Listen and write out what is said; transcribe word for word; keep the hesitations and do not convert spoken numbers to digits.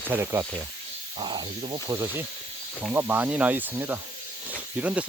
될 것 같아요. 아, 여기도 뭐 버섯이 뭔가 많이 나 있습니다. 이런데.